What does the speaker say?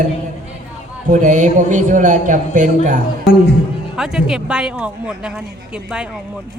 ผู้ใดบ่มีธุระจำเป็นกะ เขาจะเก็บใบออกหมดนะคะนี่เก็บใบออกหมด